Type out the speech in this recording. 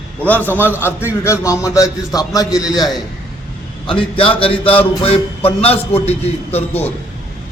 गोल्हार समाज आर्थिक विकास महामंडळाची स्थापना केलेली आहे आणि त्याकरिता रुपये 50 कोटीची तरतूद.